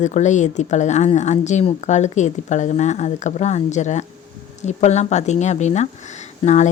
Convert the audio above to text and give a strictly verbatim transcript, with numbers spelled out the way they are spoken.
அதுக்குள்ளே ஏற்றி பழகு, அஞ்சே முக்காலுக்கு ஏற்றி பழகுனேன். அதுக்கப்புறம் அஞ்சரை. இப்போல்லாம் பார்த்தீங்க அப்படின்னா நாலே.